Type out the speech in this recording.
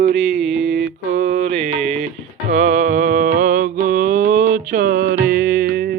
করে অগোচরে।